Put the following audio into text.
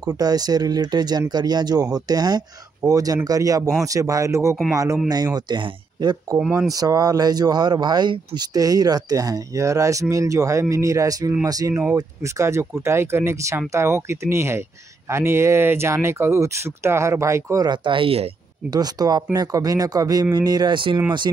कुटाई से रिलेटेड जानकारियाँ जो होते हैं वो जानकारियाँ बहुत से भाई लोगों को मालूम नहीं होते हैं। एक कॉमन सवाल है जो हर भाई पूछते ही रहते हैं, यह राइस मिल जो है mini rice mill machine, वो उसका जो कुटाई करने की क्षमता है वो कितनी है, यानी ये जानने का उत्सुकता हर भाई को रहता ही है। दोस्तों, आपने कभी न कभी mini rice mill machine.